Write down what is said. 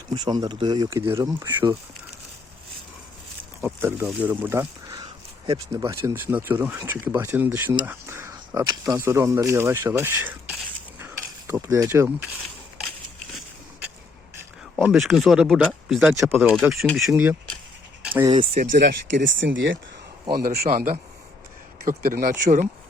Çıkmış, onları da yok ediyorum. Şu otları da alıyorum buradan. Hepsini bahçenin dışına atıyorum. Çünkü bahçenin dışına attıktan sonra onları yavaş yavaş toplayacağım. 15 gün sonra burada güzel çapalar olacak. Çünkü sebzeler gelişsin diye onları şu anda köklerini açıyorum.